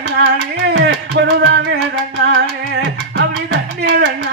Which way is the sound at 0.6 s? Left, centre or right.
Right.